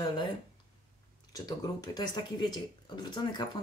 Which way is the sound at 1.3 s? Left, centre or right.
Centre.